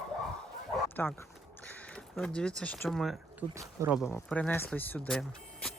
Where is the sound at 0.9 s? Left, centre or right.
Centre.